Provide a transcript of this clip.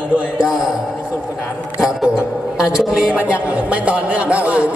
ด้วย จ้า สนุกสนาน ครับผม ช่วงนี้มันยังไม่ต่อเนื่อง หน้าเว